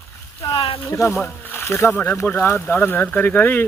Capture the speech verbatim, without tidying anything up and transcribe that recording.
કેટલા મ- કેટલા માટે બોલ, આ દાડા મહેનત કરી કરી.